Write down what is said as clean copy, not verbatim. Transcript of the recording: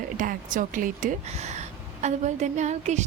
Dark chocolate, അതുപോലെ തന്നെ ആൾക്ക്.